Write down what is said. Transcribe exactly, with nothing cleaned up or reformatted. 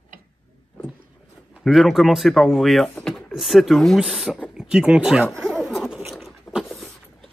Nous allons commencer par ouvrir cette housse qui contient.